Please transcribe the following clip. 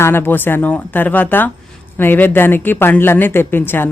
నానబోసాను. తర్వాత నైవేద్యానికి పండ్లన్నీ తెప్పించాను.